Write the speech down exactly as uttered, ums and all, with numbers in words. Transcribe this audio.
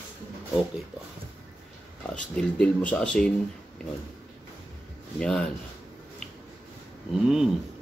Okay to. Tapos dildil mo sa asin. Yun. Yan. Mmm.